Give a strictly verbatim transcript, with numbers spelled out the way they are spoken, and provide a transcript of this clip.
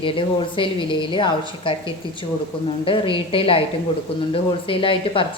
Wholesale വിലയിൽ ആവശ്യക്കാർക്ക് എത്തിച്ചു കൊടുക്കുന്നുണ്ട്. റീറ്റെയിലായിട്ടും കൊടുക്കുന്നുണ്ട്. ഹോൾസെയിലായിട്ട് പർച്ചേസ്.